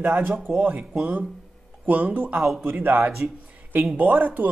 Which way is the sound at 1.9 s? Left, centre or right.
Right.